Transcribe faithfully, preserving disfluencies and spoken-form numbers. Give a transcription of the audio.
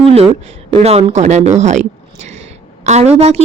ধুলোর রণ করানো হয়। আরও বাকি।